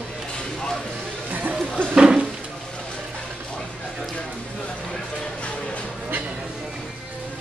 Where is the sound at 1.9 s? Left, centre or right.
Centre.